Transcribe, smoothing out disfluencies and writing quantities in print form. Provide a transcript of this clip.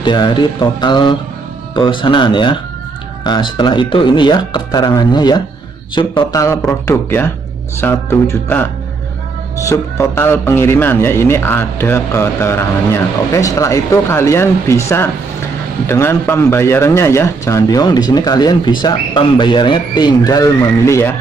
Dari total pesanan ya. Nah, setelah itu ini ya keterangannya ya, subtotal produk ya 1 juta, subtotal pengiriman ya, ini ada keterangannya. Oke, setelah itu kalian bisa dengan pembayarannya ya, jangan bingung, di sini kalian bisa pembayarannya tinggal memilih ya.